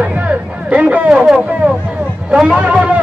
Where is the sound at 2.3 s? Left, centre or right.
Centre.